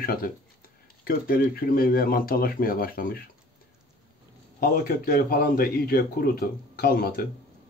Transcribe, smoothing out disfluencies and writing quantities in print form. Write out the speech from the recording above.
Yumuşadı. Kökleri çürümeye ve mantarlaşmaya başlamış. Hava kökleri falan da iyice kurudu, kalmadı.